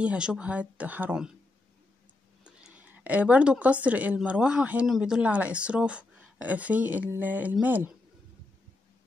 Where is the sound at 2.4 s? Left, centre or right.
Centre.